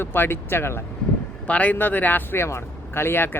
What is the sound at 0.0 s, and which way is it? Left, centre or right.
Speech, left.